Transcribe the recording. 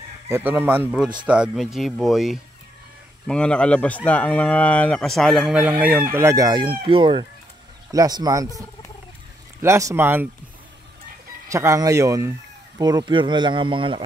Ito naman broodstag, may G-boy. Mga nakalabas na, ang mga nakasalang na lang ngayon talaga, yung pure. Last month, tsaka ngayon, puro pure na lang ang mga.